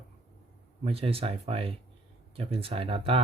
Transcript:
ไม่ใช่สายไฟ จะเป็นสาย Data.